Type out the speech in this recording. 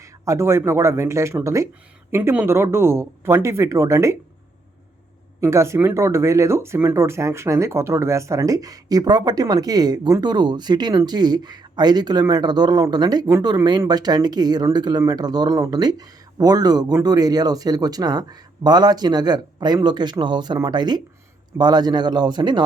అటువైపున కూడా వెంటిలేషన్ ఉంటుంది. ఇంటి ముందు road 20 feet road అండి. ఇంకా సిమెంట్ రోడ్డు వేయలేదు, cement road sanction అయింది, కొత్త రోడ్డు వేస్తారండి. ఈ ప్రాపర్టీ మనకి గుంటూరు సిటీ నుంచి 5 కిలోమీటర్ల దూరంలో ఉంటుందండి. గుంటూరు మెయిన్ బస్ స్టాండ్కి 2 కిలోమీటర్ల దూరంలో ఉంటుంది. ఓల్డ్ గుంటూరు ఏరియాలో సేల్కి వచ్చిన బాలాజీ నగర్ ప్రైమ్ లొకేషన్లో హౌస్ అనమాట. ఇది బాలాజీ నగర్లో హౌస్ అండి.